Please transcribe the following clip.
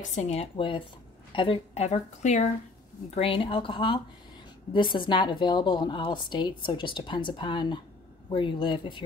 Mixing it with Everclear grain alcohol. This is not available in all states, so it just depends upon where you live. If